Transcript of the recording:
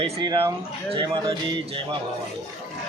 જય શ્રી રામ, જય માતાજી, જય મા ભવાની.